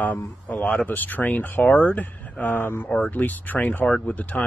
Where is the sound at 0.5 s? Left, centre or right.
Left.